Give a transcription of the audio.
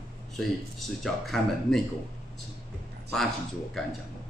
所以是叫开门内功。八极就我刚才讲的。